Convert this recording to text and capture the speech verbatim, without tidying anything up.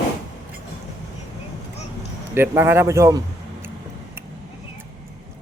เด็ดมากครับท่านผู้ชม